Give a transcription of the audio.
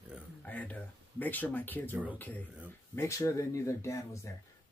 I had to make sure my kids were okay. Make sure they knew their dad was there.